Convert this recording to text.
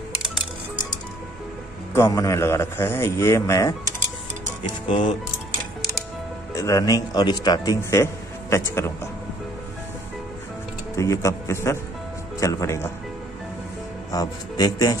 Common में लगा रखा है। ये मैं इसको रनिंग और स्टार्टिंग से टच करूंगा तो ये कंप्रेसर चल पड़ेगा। अब देखते हैं।